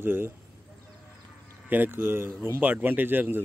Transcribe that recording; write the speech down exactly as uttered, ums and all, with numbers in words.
எனக்கு ரொம்ப அட்வான்டேஜாக இருந்தது.